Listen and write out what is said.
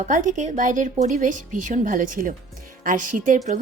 সকাল থেকে বাইরের পরিবেশ ভীষণ ভালো ছিল, আর শীতের প্রভাব।